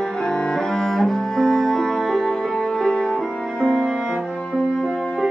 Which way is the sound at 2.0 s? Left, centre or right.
Centre.